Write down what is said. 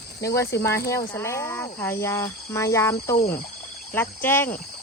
นึกว่าสิมาแห้วซะแล้วพายามายามตุ่ง ลัดแจ้ง